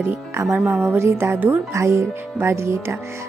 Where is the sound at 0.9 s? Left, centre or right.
Right.